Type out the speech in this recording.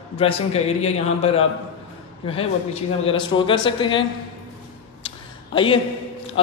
Dressing का area, यहाँ पर आप जो है वो अपनी चीज़ें वगैरह स्टोर कर सकते हैं। आइए।